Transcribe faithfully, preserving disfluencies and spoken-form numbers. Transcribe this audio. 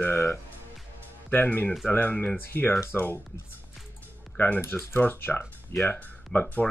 uh, ten minutes, eleven minutes here, so it's kind of just first chunk, yeah. But for